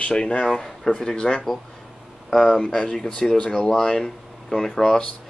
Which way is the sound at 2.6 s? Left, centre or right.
Centre.